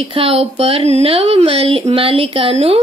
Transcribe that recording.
શિખાઓ પર નવ માલિકાનું.